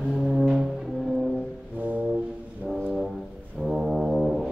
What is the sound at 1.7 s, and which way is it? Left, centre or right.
Brass instrument, right.